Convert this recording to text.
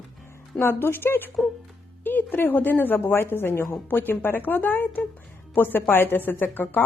На дощечку і 3 години забувайте за нього. Потім перекладаєте, посипаєте все це какао.